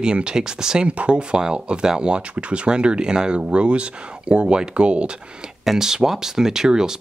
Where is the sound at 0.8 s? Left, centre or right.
Right.